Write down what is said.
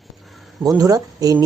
বন্ধুরা, এই।